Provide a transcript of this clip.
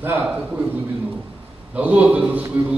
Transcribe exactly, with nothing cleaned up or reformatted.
На какую глубину? На лондоновскую глубину.